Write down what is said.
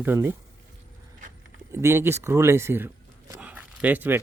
ఉంది. దీనికి స్క్రూలు వేసిర్రు, పేస్ట్.